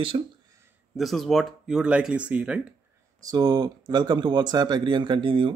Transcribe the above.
This is what you would likely see, right? So welcome to WhatsApp, agree and continue.